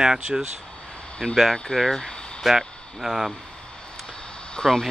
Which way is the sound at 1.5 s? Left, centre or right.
Centre.